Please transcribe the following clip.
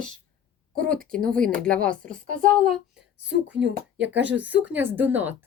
Короткі новини для вас розказала. Сукню, я кажу, сукня з донату.